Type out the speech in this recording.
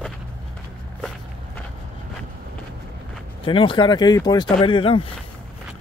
Tenemos que ahora que ir por esta vereda.